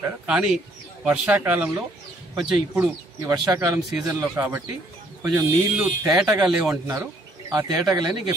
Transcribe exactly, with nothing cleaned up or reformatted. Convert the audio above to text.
కానీ వర్షాకాలంలో కొంచెం ఇప్పుడు ఈ వర్షాకాలం సీజన్లో కాబట్టి కొంచెం నీళ్లు తేటగా లేవు అంటున్నారు. ఆ తేటగా లేని.